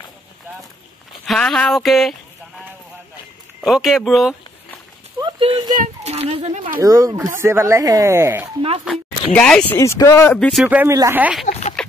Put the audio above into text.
हाँ, okay okay bro. गुस्से वाले है। गाइस, इसको 20 रुपए मिला है।